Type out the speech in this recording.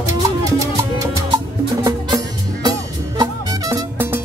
(no speech)